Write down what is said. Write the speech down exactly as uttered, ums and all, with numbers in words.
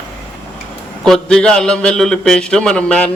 కొద్దిగా అల్లం వెల్లుల్లి పేస్ట్ మనం.